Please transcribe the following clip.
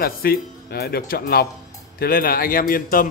Là xịn, đấy, được chọn lọc. Thế nên là anh em yên tâm.